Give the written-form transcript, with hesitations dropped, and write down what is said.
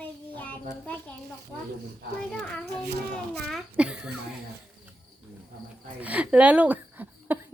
เรียนป้าแจนบอกว่าไม่ต้องเอาให้แม่นะ แล้วลูก